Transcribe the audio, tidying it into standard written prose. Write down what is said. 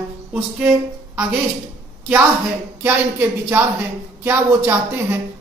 उसके अगेंस्ट क्या है, क्या इनके विचार हैं, क्या वो चाहते हैं।